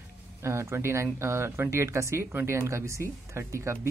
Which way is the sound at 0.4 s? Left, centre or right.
Right.